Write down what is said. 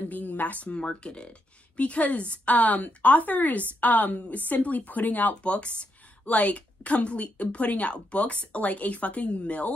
Being mass marketed, because authors simply putting out books, like putting out books like a fucking mill.